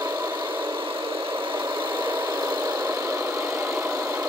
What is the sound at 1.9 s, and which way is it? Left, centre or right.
Vehicle, right.